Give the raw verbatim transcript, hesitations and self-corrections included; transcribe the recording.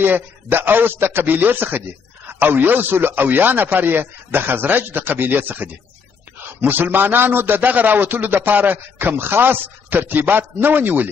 یې د اوس د قبیلې څخه دي او یو سل اویا نفر یې د خزرج د قبیلې څخه دي. مسلمانانو د دغه راوتلو دپاره کم خاص ترتیبات نه وه نیولي.